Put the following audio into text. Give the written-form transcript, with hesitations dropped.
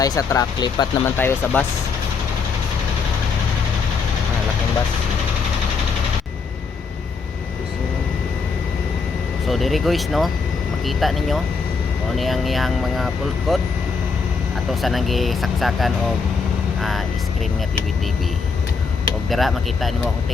Tayo sa truck, lipat naman tayo sa bus. Laking bus. So diri guys no, makita ninyo mao ni ang iyang mga full code ato sa nang gisaksakan og screen nga TV TV. Og dira makita nimo akong.